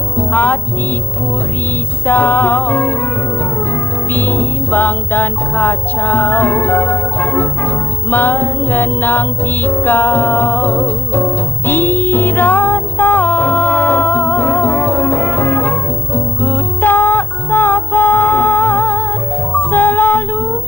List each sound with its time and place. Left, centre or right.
0.3 s music: left
2.0 s music: left
4.1 s music: left